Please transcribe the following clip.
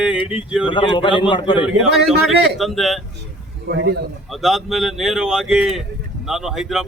ADG ಅವರಿಗೆ, ಗೃಹ ಮಂತ್ರಿಯವರಿಗೆ ಅವ್ರ ಗಮನಕ್ಕೆ ತಂದೆ. ಅದಾದ್ಮೇಲೆ ನೇರವಾಗಿ ನಾನು ಹೈದರಾಬಾದ್.